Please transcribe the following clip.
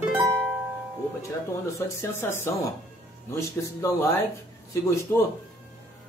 Pô, pra tirar tua onda só de sensação, ó. Não esqueça de dar um like. Se gostou,